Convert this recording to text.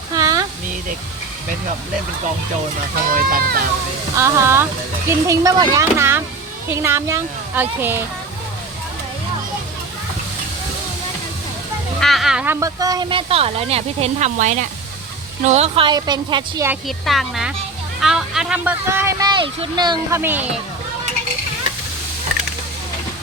ฮะ มีเด็กเป็นแบบเล่นเป็นกองโจรมาขโมยตังค์ตามเลย อ๋อฮะกินทิ้งไปหมดยังน้ำทิ้งน้ำยัง โอเค ทำเบอร์เกอร์ให้แม่ต่อแล้วเนี่ย พี่เทนทำไว้เนี่ย หนูก็คอยเป็นแคชเชียร์คิดตังค์นะ เอาทำเบอร์เกอร์ให้แม่อีกชุดหนึ่งค่ะเมก